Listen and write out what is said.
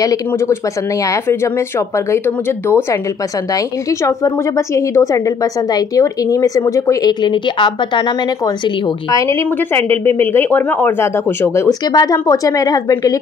लेकिन मुझे कुछ पसंद नहीं आया। फिर जब मैं इस शॉप पर गई तो मुझे दो सैंडल पसंद आई। इनकी शॉप पर मुझे बस यही दो सैंडल पसंद आई थी और इन्हीं में से मुझे कोई एक लेनी थी। आप बताना मैंने कौन सी ली होगी। फाइनली मुझे सैंडल भी मिल गई और मैं और ज्यादा खुश हो गई। उसके बाद हम पहुंचे मेरे हस्बैंड के लिए।